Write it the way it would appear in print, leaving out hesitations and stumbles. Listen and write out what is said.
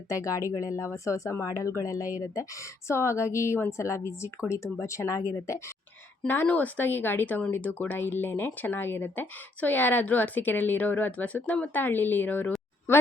ಗಾಡಿಗಳೆಲ್ಲ ಹೊಸ ಹೊಸ ಮಾಡೆಲ್ಗಳೆಲ್ಲ ಇರುತ್ತೆ. ಸೊ ಹಾಗಾಗಿ ಒಂದ್ಸಲ ವಿಸಿಟ್ ಕೊಡಿ, ತುಂಬ ಚೆನ್ನಾಗಿರುತ್ತೆ. ನಾನು ಹೊಸದಾಗಿ ಗಾಡಿ ತೊಗೊಂಡಿದ್ದು ಕೂಡ ಇಲ್ಲೇ, ಚೆನ್ನಾಗಿರುತ್ತೆ. ಸೊ ಯಾರಾದರೂ ಅರಸೀಕೆರೆಯಲ್ಲಿ ಇರೋರು ಅಥವಾ ಸುತ್ತಮುತ್ತ ಹಳ್ಳೀಲಿ ಇರೋರು.